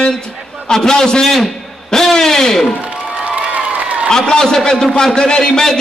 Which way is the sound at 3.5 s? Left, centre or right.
Right.